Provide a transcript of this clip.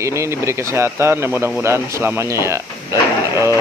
Ini diberi kesehatan dan mudah-mudahan selamanya ya. Dan.